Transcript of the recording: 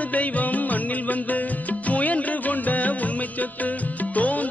தெய்வம் மண்ணில் வந்து முயன்று கொண்ட உண்மை சொத்து.